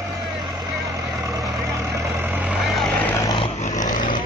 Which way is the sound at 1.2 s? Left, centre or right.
Right.